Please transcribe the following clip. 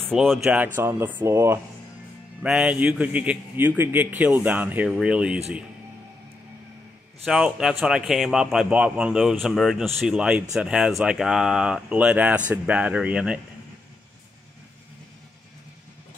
Floor jacks on the floor. Man, you could get killed down here real easy. So that's when I came up. I bought one of those emergency lights that has like a lead acid battery in it.